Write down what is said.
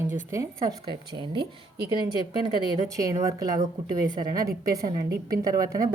చూస్తే సబ్స్క్రైబ్ చేయండి. ఇక నేను చెప్పాను కదా ఏదో చైన్ వర్క్ లాగా కుట్టు వేశారని, అది ఇప్పేసానండి. ఇప్పిన తర్వాతనే.